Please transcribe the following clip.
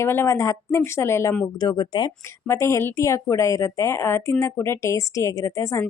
ಕೇವಲ ಒಂದು 10 ನಿಮಿಷದಲ್ಲೆಲ್ಲ ಮುಗ್ದೋಗುತ್ತೆ ಮತ್ತು ಹೆಲ್ತಿಯಾಗಿ ಕೂಡ ಇರುತ್ತೆ, ತಿನ್ನೋಕೆ ಕೂಡ ಟೇಸ್ಟಿಯಾಗಿರುತ್ತೆ. ಸಂಜೆ.